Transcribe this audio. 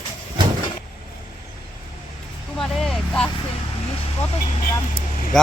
তোমারে গাছের জিনিস কতদিন রাঁধছে?